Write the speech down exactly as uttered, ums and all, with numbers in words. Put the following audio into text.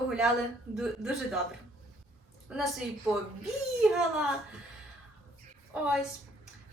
Гуляли ду- дуже добре. Вона собі побігала. Ось.